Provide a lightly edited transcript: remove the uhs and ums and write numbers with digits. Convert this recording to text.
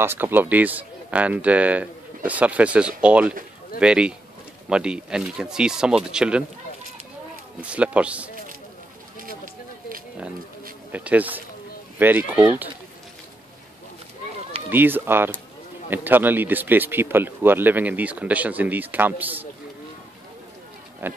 Last couple of days, and the surface is all very muddy, and you can see some of the children in slippers, and it is very cold. These are internally displaced people who are living in these conditions in these camps. And